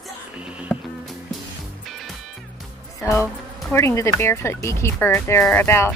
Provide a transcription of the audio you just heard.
So, according to the Barefoot Beekeeper, there are about